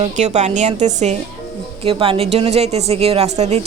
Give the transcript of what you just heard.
কেউ পানি আনতেছে, কেউ পানির জন্য যাইতেছে, কেউ রাস্তা দিয়ে।